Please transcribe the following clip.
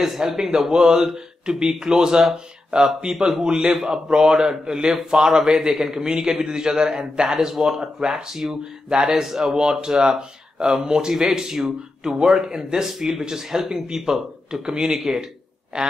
Is helping the world to be closer. People who live abroad, live far away, they can communicate with each other, and that is what attracts you. That is what motivates you to work in this field, which is helping people to communicate.